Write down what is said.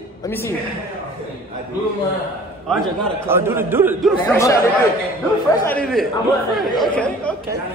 Let me see. I just got a cut. Oh, do the fresh out of it. Do the fresh out of it. Okay.